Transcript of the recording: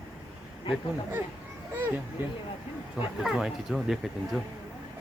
બેઠો ને ક્યાં ક્યાં? જો તો જો, અહીંથી જો, દેખાય તને, જો.